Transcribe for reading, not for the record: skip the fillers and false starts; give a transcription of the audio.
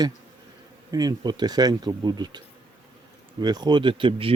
Він потихеньку будуть виходити бджілки.